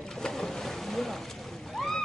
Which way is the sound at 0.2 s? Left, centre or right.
Centre.